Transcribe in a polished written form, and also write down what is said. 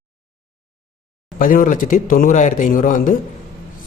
11,90,500 வந்து.